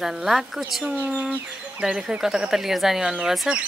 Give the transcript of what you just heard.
जान लागेको छौँ। दाइले खै कता कता लिएर जाने भन्नुभएको छ।